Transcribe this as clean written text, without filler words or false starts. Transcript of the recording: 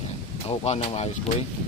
Ako ka ng maayos, boy.